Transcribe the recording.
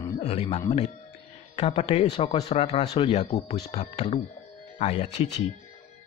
5 menit. Kapethik saka serat Rasul Yakobus bab 3 ayat 1.